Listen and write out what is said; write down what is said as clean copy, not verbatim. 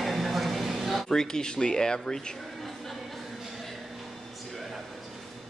Freakishly average. See what happens.